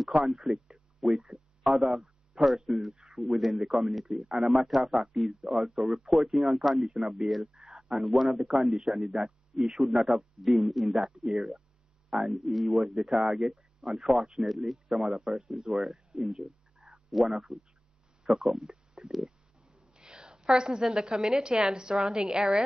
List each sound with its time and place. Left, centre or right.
0.0 s a man's voice: centre
19.2 s a sound: centre
20.9 s a woman's voice: centre